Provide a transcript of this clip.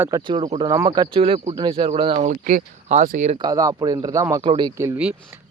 கட்சிகளோட கூட்டணி, நம்ம கட்சிகளே கூட்டணி சேரக்கூடாது, அவங்களுக்கு ஆசை இருக்காதா அப்படின்றதான் மக்களுடைய கேள்வி.